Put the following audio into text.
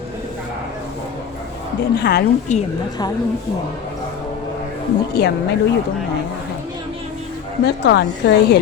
เดินหาลุงเอี่ยมนะคะ ลุงเอี่ยม ลุงเอี่ยมไม่รู้อยู่ตรงไหนอะค่ะ เมื่อก่อนเคยเห็น